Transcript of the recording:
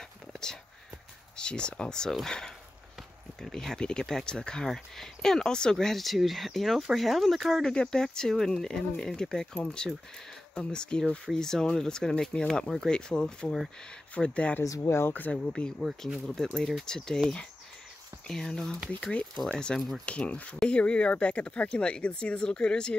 But she's also going to be happy to get back to the car. And also gratitude, you know, for having the car to get back to and get back home to a mosquito-free zone. And it's going to make me a lot more grateful for that as well, because I will be working a little bit later today. And I'll be grateful as I'm working. Here we are back at the parking lot. You can see these little critters here.